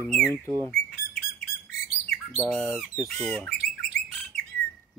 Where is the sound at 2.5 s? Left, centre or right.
Centre.